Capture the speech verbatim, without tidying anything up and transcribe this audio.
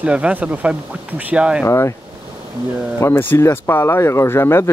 Le vent, ça doit faire beaucoup de poussière. Ouais. Puis, euh, Ouais, mais s'il ne laisse pas à l'air, il n'y aura jamais de.